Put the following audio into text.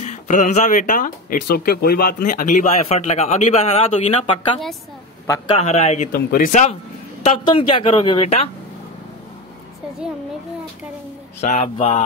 प्रशंसा बेटा it's okay, कोई बात नहीं, अगली बार एफर्ट लगा, अगली बार हरा दोगी ना पक्का? Yes sir. पक्का हराएगी तुमको। ऋषभ तब तुम क्या करोगे बेटा? सर जी हमने भी याद करेंगे। शाबाश।